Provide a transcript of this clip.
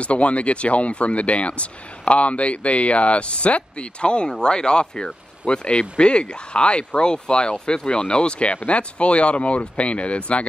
Is the one that gets you home from the dance. They set the tone right off here with a big high profile fifth wheel nose cap, and that's fully automotive painted. It's not